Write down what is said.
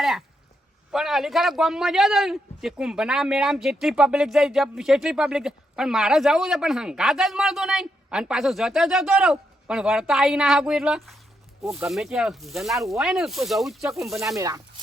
પણ અલીખાના ગામમાં ગયો હતો ને તે કુંભના મેળામાં જેટલી પબ્લિક જાય, જેટલી પબ્લિક, પણ મારે જવું છે, પણ હંગાત જ મળતો નહીં અને પાછો જતો જતો રહું, પણ વળતા આવી ના હાકું. એટલે કોઈ ગમે ત્યાં જનાર હોય ને તો જવું જ છે કુંભના મેળામાં.